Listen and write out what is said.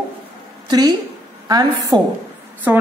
3 and 4. So